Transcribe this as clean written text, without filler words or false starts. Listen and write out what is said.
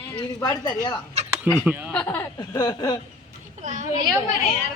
ఇది పడతారు ఎలా? ఏమో.